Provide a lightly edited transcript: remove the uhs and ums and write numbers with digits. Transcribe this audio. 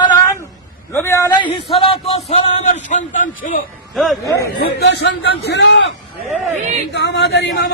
নবী আলাইহিস সালাতু ওয়াস সালামের সন্তান ছিল, ক্ষুদ্র সন্তান ছিল, কিন্তু আমাদের ইমাম।